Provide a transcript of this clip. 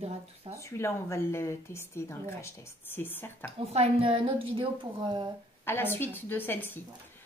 Hydrate, tout ça. Celui-là, on va le tester dans le crash test, c'est certain. On fera une autre vidéo pour À la suite de celle-ci.